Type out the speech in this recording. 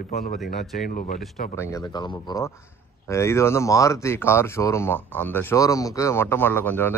இப்போ வந்து பார்த்தீங்கன்னா செயின் லூப் அடிச்சுட்டு அப்புறம் இங்கேருந்து கிளம்ப போகிறோம். இது வந்து மாருதி கார் ஷோரூமா. அந்த ஷோரூமுக்கு மொட்டை மாடியில் கொஞ்சம் வந்து.